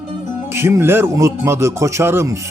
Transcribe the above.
Kimler unutmadı koçarım.